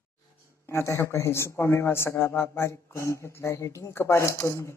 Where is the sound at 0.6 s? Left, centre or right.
Left.